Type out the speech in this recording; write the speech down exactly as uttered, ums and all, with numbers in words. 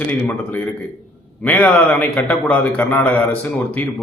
நீதிமன்றத்தில் இருக்கு. மேகதாது அணை கட்டக்கூடாது கர்நாடக அரசுன்னு ஒரு தீர்ப்பு.